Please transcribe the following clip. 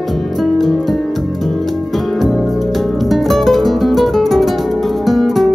(no speech)